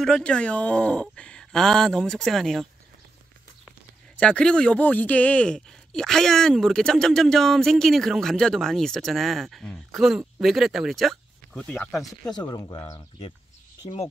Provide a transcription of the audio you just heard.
줄었어요. 아, 너무 속상하네요. 자, 그리고 여보, 이게 하얀 뭐 이렇게 점점점점 생기는 그런 감자도 많이 있었잖아. 그건 왜 그랬다고 그랬죠? 그것도 약간 습해서 그런 거야. 그게 피목.